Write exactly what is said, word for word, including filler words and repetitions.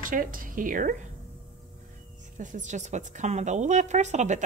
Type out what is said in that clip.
It here. So this is just what's come with the first little bit.